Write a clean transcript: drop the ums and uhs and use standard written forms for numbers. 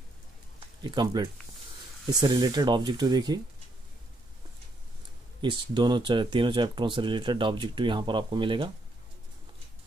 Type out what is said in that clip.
ये कंप्लीट। इससे related objective देखिए, इस दोनों तीनों चैप्टरों से रिलेटेड ऑब्जेक्टिव यहाँ पर आपको मिलेगा।